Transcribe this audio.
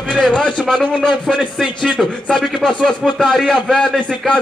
Virei lanche, mas não foi nesse sentido. Sabe que passou as putaria, véia, nesse caso.